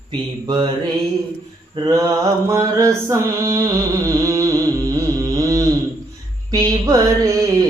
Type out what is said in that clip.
పిబరే రామరసం పిబరే.